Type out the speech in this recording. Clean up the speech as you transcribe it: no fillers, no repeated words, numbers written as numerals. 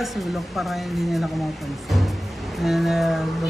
Sulok para hindi nila ako mapansin. Na.